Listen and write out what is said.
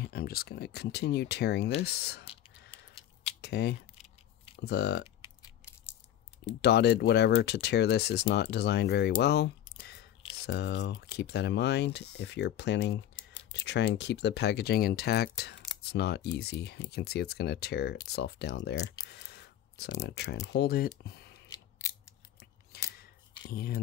I'm just going to continue tearing this. Okay, the dotted whatever to tear this is not designed very well, so keep that in mind if you're planning to try and keep the packaging intact. It's not easy. You can see it's going to tear itself down there. So I'm going to try and hold it. And